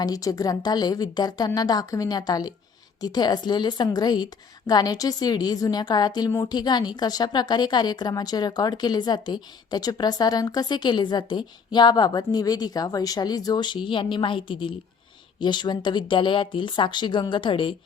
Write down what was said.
चे ग्रंथालय विद्यार्थ्यांना दाखविण्यात आले. तिथे असलेले संग्रहित गाण्याचे CD, जुन्या काळातील मोठी गाणी कशा प्रकारे कार्यक्रमाचे रेकॉर्ड केले जाते, त्याचे प्रसारण कसे केले जाते, याबाबत निवेदिका वैशाली जोशी यांनी माहिती दिली. यशवंत विद्यालयातील साक्षी गंगथडे.